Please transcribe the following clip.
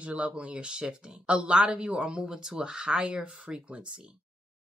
Your level and you're shifting. A lot of you are moving to a higher frequency.